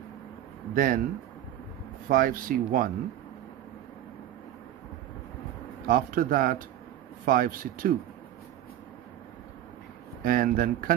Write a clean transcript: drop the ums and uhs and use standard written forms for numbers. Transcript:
Then 5C1, after that 5C2, and then